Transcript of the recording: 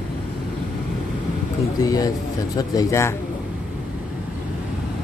Công ty sản xuất giày da.